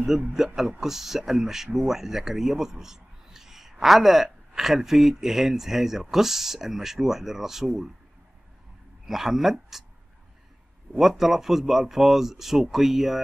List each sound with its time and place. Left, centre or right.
0.6 s speech: centre
9.0 s speech: centre
11.0 s speech: centre